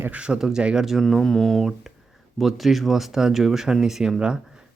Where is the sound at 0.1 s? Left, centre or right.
Centre.